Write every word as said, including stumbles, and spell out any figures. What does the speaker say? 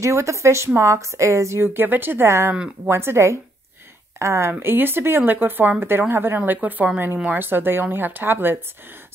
Do with the Fishmox is you give it to them once a day. Um, it used to be in liquid form, but they don't have it in liquid form anymore, so they only have tablets.